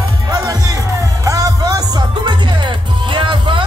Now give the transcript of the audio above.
Olha aqui, avança, como é que é? Me avança.